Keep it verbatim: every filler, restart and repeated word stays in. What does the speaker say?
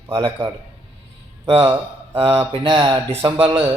പാലക്കാട്. ഇപ്പോൾ പിന്നെ ഡിസംബറിൽ.